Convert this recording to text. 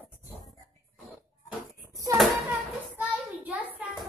Sorry about this, guys. We just found